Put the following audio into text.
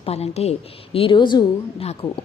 చెప్పాలంటే ఈరోజు నాకు.